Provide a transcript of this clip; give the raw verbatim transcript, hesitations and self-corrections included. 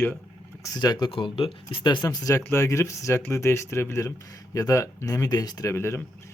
Sıcaklık oldu. İstersem sıcaklığa girip sıcaklığı değiştirebilirim. Ya da nemi değiştirebilirim.